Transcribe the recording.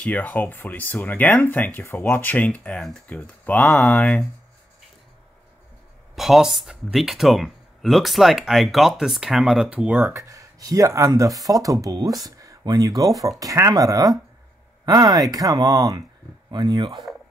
Here hopefully soon again. Thank you for watching and goodbye. Post dictum. Looks like I got this camera to work. Here on the Photobooth, when you go for camera, come on. When you...